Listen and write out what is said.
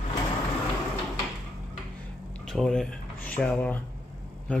Toilet, shower, no.